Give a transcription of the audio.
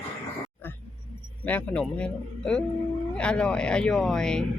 อ่ะ แม่เอาขนมให้ลูกเอออร่อยอร่อย